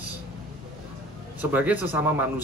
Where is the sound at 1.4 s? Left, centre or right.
Centre.